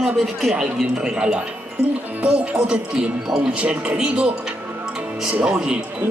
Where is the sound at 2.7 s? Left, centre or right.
Centre.